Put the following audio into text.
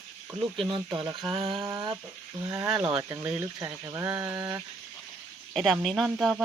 คุณลูกจะนอนต่อแล้วครับ ว้าหล่อจังเลยลูกชายค่ะว่า ไอ้ดำนี่นอนต่อไป